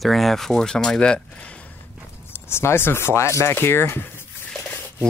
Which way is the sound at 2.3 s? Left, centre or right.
Left.